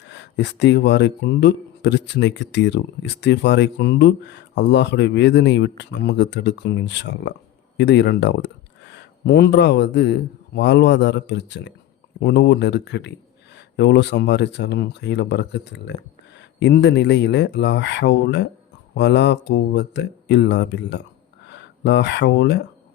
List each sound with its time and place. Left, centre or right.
0.1 s a man's voice: left